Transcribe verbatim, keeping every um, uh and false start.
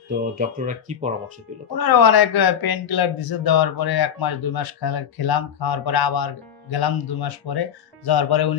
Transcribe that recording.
তো ডক্টররা কি পরামর্শ দিল? ওনারা অনেক পেন কিলার দিছে, দেওয়ার পরে এক মাস দুই মাস খেলাম, খাওয়ার পরে আবার গেলাম দুই মাস পরে, যাওয়ার পরে উনি।